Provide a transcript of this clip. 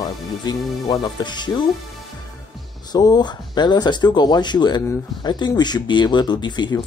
I'm using one of the shield. So, balance, I still got one shield and I think we should be able to defeat him.